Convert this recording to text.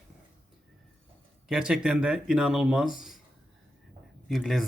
Gerçekten de inanılmaz bir lezzet.